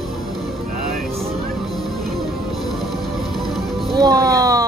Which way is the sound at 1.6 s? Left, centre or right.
Centre.